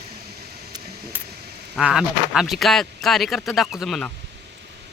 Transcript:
आमची काय कार्यकर्ता दाखवतो म्हणा.